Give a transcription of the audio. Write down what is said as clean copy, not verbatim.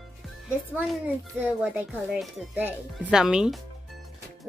This one is what I colored today. Is that me?